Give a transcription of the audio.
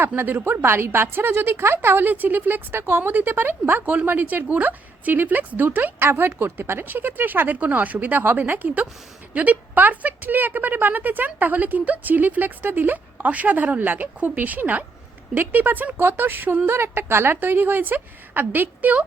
আপনাদের উপর। বাড়ির বাচ্চারা যদি খায় তাহলে চিলি ফ্লেক্সটা কমও দিতে পারেন বা গোলমরিচের গুঁড়ো, চিলি ফ্লেক্স দুটোই অ্যাভয়েড করতে পারেন, সেক্ষেত্রে স্বাদের কোনো অসুবিধা হবে না। কিন্তু যদি পারফেক্টলি একেবারে বানাতে চান তাহলে কিন্তু চিলি ফ্লেক্সটা দিলে অসাধারণ লাগে, খুব বেশি নয়। দেখতেই পাচ্ছেন কত সুন্দর একটা কালার তৈরি হয়েছে আর দেখতেও।